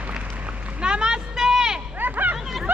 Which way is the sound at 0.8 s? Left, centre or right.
Right.